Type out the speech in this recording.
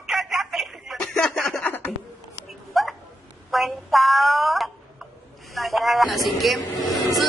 Buen sábado. Así que.